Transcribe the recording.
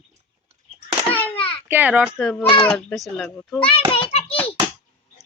কে rod বেশি লাগবো তো।